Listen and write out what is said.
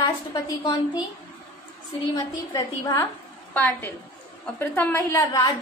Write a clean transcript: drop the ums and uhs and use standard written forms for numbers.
राष्ट्रपति कौन थी? श्रीमती प्रतिभा पाटिल। और प्रथम महिला।